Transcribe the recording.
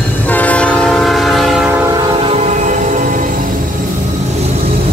(no speech)